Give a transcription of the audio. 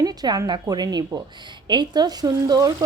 Minute রান্না করে নিব। এই তো সুন্দর।